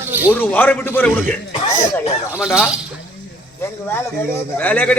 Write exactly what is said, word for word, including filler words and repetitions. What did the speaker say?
ஒரு வாரம் விட்டு போற உனக்கு. வேலை கிடையாதா? ஆமாண்டா. எனக்கு வேலை கிடையாது. வேலையே கிடையாது.